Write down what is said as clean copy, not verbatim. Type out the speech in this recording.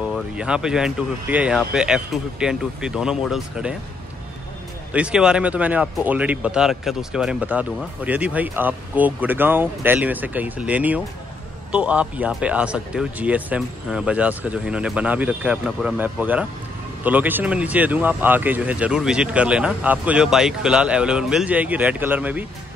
और यहाँ पे जो N250 है, यहाँ पे F250 N250 दोनों मॉडल्स खड़े हैं। तो इसके बारे में तो मैंने आपको ऑलरेडी बता रखा है, तो उसके बारे में बता दूंगा। और यदि भाई आपको गुड़गांव दिल्ली में से कहीं से लेनी हो तो आप यहाँ पे आ सकते हो। GSM Bajaj का जो इन्होंने बना भी रखा है अपना पूरा मैप वगैरह, तो लोकेशन मैं नीचे दे दूँगा, आप आके जो है ज़रूर विजिट कर लेना। आपको जो बाइक फ़िलहाल अवेलेबल मिल जाएगी रेड कलर में भी।